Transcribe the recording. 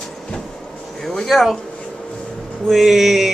Here we go. We.